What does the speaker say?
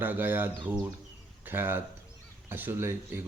গায়া ধুর খ্যাত আসলে।